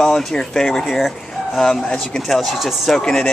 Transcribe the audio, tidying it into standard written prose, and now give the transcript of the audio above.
Volunteer favorite here. As you can tell, she's just soaking it